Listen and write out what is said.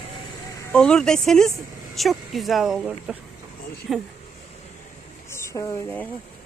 Olur deseniz çok güzel olurdu. Şöyle.